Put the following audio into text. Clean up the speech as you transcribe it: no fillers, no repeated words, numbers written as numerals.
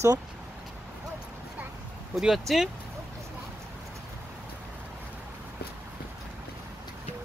어디 갔지?